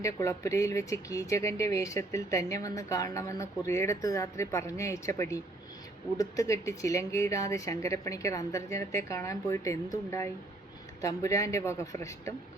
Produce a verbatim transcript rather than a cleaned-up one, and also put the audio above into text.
കുളപ്പുരയിൽ വെച്ച് കീചകന്റെ വേഷത്തിൽ തന്നെ വന്ന് കാണണമെന്ന് കുറിയേടത്ത് താത്രി പറഞ്ഞയച്ചപടി ഉടുത്തുകെട്ടി ചിലങ്കയിടാതെ ശങ്കരപ്പണിക്കർ അന്തർജനത്തെ കാണാൻ പോയിട്ട് എന്തുണ്ടായി? തമ്പുരാന്റെ വക ഭ്രഷ്ടും.